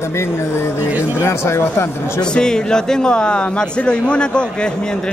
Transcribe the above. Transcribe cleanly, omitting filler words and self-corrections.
También de entrenar sabe bastante, ¿no es cierto? Sí, lo tengo a Marcelo Di Mónaco, que es mi entrenador.